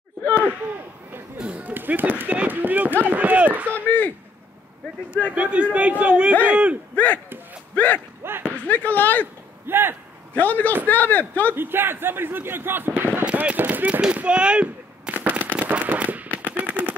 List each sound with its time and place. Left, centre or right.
1.4 s a sound: centre
1.7 s run: right
3.7 s a sound: left
5.3 s a man's voice: right
7.7 s speech: left
8.2 s basketball bounce: right
8.5 s speech: left
9.7 s speech: right
10.3 s speech: left
11.5 s speech: right
14.1 s a sound: centre
15.1 s firecracker: right
16.4 s machine gun: right